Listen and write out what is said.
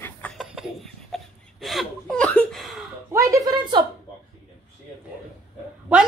Komt. Why different soap? De bank geïdentificeerd worden. One.